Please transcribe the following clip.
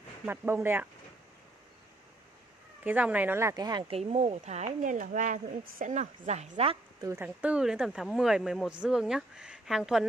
Mặt bông đây ạ. Cái dòng này nó là cái hàng cấy mô của Thái nên là hoa sẽ nở rải rác từ tháng 4 đến tầm tháng 10, 11 dương nhá. Hàng thuần.